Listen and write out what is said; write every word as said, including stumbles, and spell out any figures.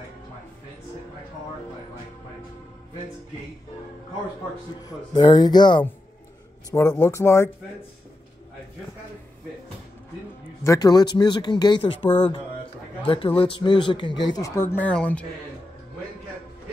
My fence hit my car, my like my fence gate. The car was parked super close. There you go. That's what it looks like. Fence. I just got it fixed. Didn't use Victor Litz Music in Gaithersburg. Victor Litz Music in Gaithersburg, Maryland. And wind kept.